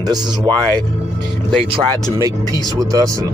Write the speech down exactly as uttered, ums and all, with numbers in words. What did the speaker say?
This is why they tried to make peace with us and